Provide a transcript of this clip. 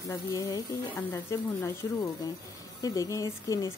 मतलब ये है कि ये अंदर से भुनना शुरू हो गए। ये देखें स्किन।